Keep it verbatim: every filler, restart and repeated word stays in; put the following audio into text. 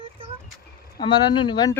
અમારા અનુની વન.